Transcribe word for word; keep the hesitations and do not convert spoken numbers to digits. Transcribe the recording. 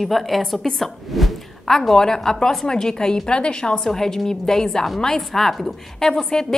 Essa opção. Agora, a próxima dica aí para deixar o seu Redmi dez A mais rápido é você